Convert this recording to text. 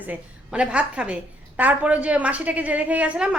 মানে ভাত খাবে। তারপরে যে মাসিটাকে যে রেখে গেছিলাম।